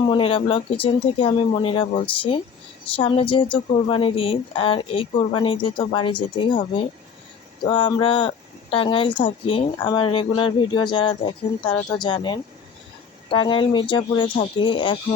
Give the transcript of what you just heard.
Monira blog kitchen থেকে আমি মনিরা বলছি। সামনে যেহেতু কোরবানির ঈদ, আর এই কোরবানি ঈদে তো বাড়ি যেতেই হবে। তো আমরা টাঙ্গাইল থাকি, আমার রেগুলার ভিডিও যারা দেখেন তারা তো জানেন, টাঙ্গাইল মির্জাপুরে থাকি। এখন।